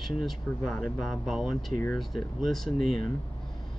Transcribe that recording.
Is provided by volunteers that listen in.